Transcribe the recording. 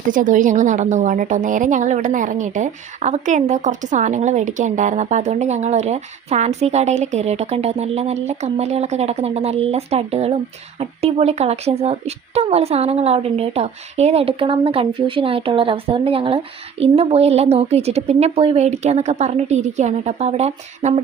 അതുവഴി ഞങ്ങൾ നടന്നു പോവാണ് കേട്ടോ. നേരെ ഞങ്ങൾ ഇവിടെ നിന്ന് ഇറങ്ങിയിട്ട് അവൾക്ക് എന്തോ കുറച്ച് സാധനങ്ങൾ മേടിക്കാനുണ്ടായിരുന്നു. അപ്പോൾ അതുകൊണ്ട് ഞങ്ങളൊരു ഫാൻസി കടയിൽ കയറി കേട്ടോ. കണ്ടോ, നല്ല നല്ല കമ്മലുകളൊക്കെ കിടക്കുന്നുണ്ട്, നല്ല സ്റ്റഡുകളും അടിപൊളി കളക്ഷൻസ്, ഇഷ്ടം പോലെ സാധനങ്ങൾ അവിടെ ഉണ്ട് കേട്ടോ. ഏതെടുക്കണം എന്ന് കൺഫ്യൂഷൻ ആയിട്ടുള്ളൊരവസ്ഥ കൊണ്ട് ഞങ്ങൾ ഇന്ന് പോയി എല്ലാം നോക്കി വെച്ചിട്ട് പിന്നെ പോയി മേടിക്കാന്നൊക്കെ പറഞ്ഞിട്ട് ഇരിക്കുകയാണ് കേട്ടോ. അപ്പോൾ അവിടെ നമ്മുടെ